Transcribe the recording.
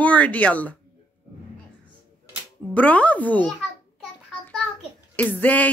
Board، يلا. برافو. كانت حطاها كده. إزاي؟